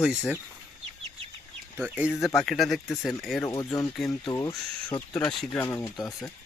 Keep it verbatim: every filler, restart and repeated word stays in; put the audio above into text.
হয়েছে। তো এই যে যে পাখিটা দেখতেছেন, এর ওজন কিন্তু সত্তর আশি গ্রামের মতো আছে।